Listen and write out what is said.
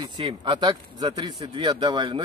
7, а так за 32 отдавали. Но